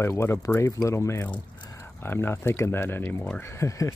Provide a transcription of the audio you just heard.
What a brave little male. I'm not thinking that anymore.